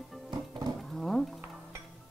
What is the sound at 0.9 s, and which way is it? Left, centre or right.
Wild animals, centre.